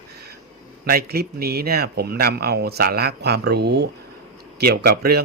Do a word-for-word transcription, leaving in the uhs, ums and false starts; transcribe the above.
ในคลิปนี้เนี่ยผมนำเอาสาระความรู้ เกี่ยวกับเรื่อง